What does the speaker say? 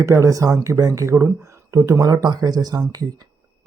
आला आहे 6 अंकी बँकेकडून, तो तुम्हाला टाकायचा आहे 6 अंकी.